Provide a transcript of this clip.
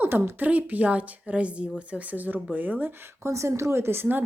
Ну, там 3-5 разів оце все зробили. Концентруєтесь на